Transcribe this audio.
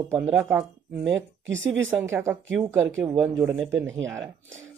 15 का में किसी भी संख्या का क्यूब करके 1 जोड़ने पे नहीं आ रहा है।